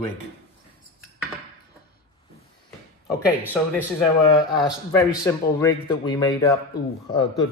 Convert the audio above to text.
Rig. Okay, so this is our very simple rig that we made up a good